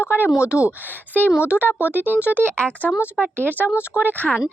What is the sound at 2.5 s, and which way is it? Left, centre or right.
Speech, left.